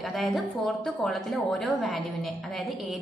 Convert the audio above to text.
അതായത് ഫോർത്ത് കോളത്തിലെ ഓരോ വാല്യൂവിനെ, അതായത് എ.